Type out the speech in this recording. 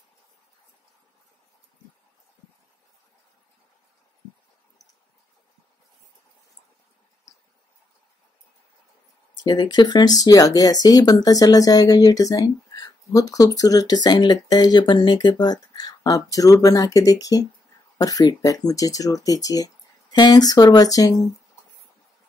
ये देखिए फ्रेंड्स, ये आगे ऐसे ही बनता चला जाएगा। ये डिज़ाइन बहुत खूबसूरत डिज़ाइन लगता है ये बनने के बाद। आप ज़रूर बना के देखिए और फीडबैक मुझे ज़रूर दीजिए। Thanks for watching.